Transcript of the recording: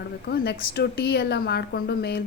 ಮಾಡಬೇಕು. Next tea ಎಲ್ಲ ಮಾಡಿಕೊಂಡು ಮೇಲೆ.